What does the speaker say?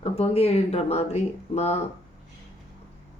பொங்கி எழுன்ற மாதிரி மா.